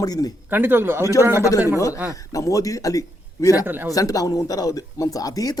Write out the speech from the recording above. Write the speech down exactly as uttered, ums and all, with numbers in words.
ಮಾಡಿದ್ದೀನಿ. ಖಂಡಿತವಾಗ್ಲು. ಅವ್ರಿಬ್ಬರನ್ನ ನಿಜವಾಗ್ಲೂ ನಂಬೋದಿಲ್ಲ ನೀನು. compare ಮಾಡ್ಬೋದು. ಹಾ. ನಮ್ಮ ಮೋದಿ ಅಲ್ಲಿ ವೀರ. Central, ಹೌದು. ಸೆಂಟ್ರಲ್ ಅವನು ಒಂಥರ ಹೌದು ಮನ್ಸು ಅದೇ.